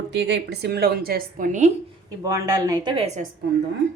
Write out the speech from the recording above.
పూర్తిగా ఇప్పుడు సిమ్లో ఉంచేసుకొని ఈ బోండాలను అయితే వేసేసుకుందాం.